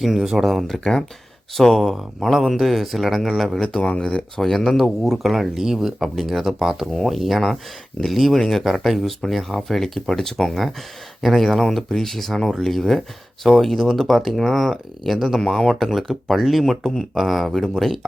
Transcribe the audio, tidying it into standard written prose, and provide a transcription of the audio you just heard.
நியூஸோடு தான் வந்திருக்கேன். ஸோ மழை வந்து சில இடங்களில் வெளுத்து வாங்குது. ஸோ எந்தெந்த ஊருக்கெல்லாம் லீவு அப்படிங்கிறத பார்த்துருவோம். ஏன்னா இந்த லீவை நீங்கள் கரெக்டாக யூஸ் பண்ணி ஹாஃப் இயர்லிக்கு படிச்சுக்கோங்க. ஏன்னா இதெல்லாம் வந்து ப்ரீஷியஸான ஒரு லீவு. ஸோ இது வந்து பார்த்திங்கன்னா எந்தெந்த மாவட்டங்களுக்கு பள்ளி மட்டும் விடுமுறை.